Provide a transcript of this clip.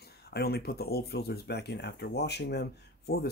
I only put the old filters back in after washing them. For the